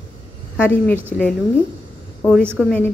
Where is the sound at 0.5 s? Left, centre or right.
Centre.